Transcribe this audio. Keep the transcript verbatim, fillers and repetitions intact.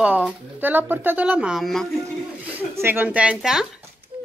Te l'ha portato la mamma. Sei contenta?